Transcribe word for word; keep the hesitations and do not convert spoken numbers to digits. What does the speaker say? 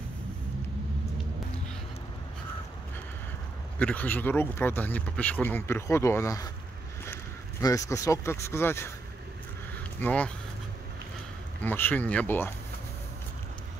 Перехожу дорогу, правда, не по пешеходному переходу, а на наискосок, так сказать. Но машин не было.